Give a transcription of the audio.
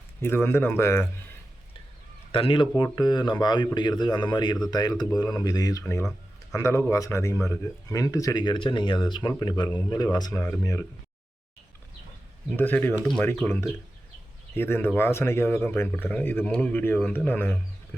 இது வந்து நம்ம தண்ணியில் போட்டு நம்ம ஆவி பிடிக்கிறது அந்த மாதிரி இருக்கிறது தைலத்துக்கு பதிலாக நம்ம இதை யூஸ் பண்ணிக்கலாம். அந்த அளவுக்கு வாசனை அதிகமாக இருக்குது. மின்ட்டு செடி கிடச்சா நீங்கள் அதை ஸ்மெல் பண்ணி பாருங்கள், உண்மையிலே வாசனை அருமையாக இருக்குது. இந்த செடி வந்து மறிக்கொழுந்து. இது இந்த வாசனைக்காக தான் பயன்படுத்துகிறாங்க. இது முழு வீடியோ வந்து நான்.